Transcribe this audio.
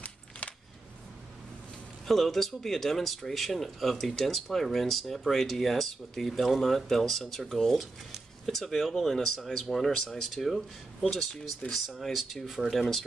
Hello, this will be a demonstration of the Dentsply Ren SnapArray DS with the Belmont Bell Sensor Gold. It's available in a size 1 or size 2. We'll just use the size 2 for a demonstration.